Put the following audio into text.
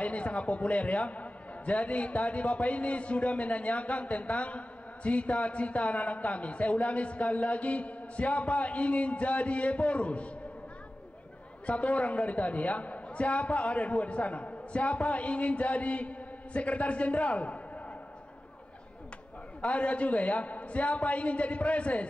Ini sangat populer ya. Jadi tadi Bapak ini sudah menanyakan tentang cita-cita anak-anak kami. Saya ulangi sekali lagi, siapa ingin jadi Ephorus? Satu orang dari tadi ya. Siapa? Ada dua di sana. Siapa ingin jadi sekretaris jenderal? Ada juga ya. Siapa ingin jadi preses?